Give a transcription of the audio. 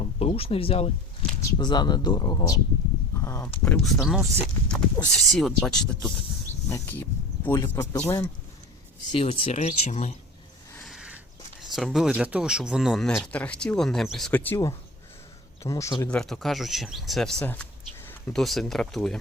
Бушний взяли за недорого. А при установці ось всі, от бачите, тут м'який поліпропілен. Всі оці речі ми зробили для того, щоб воно не тарахтіло, не брязкотіло, тому що, відверто кажучи, це все досить дратує.